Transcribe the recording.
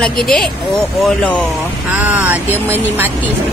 Lagi dek. Oh, Allah. Ha, dia menikmati.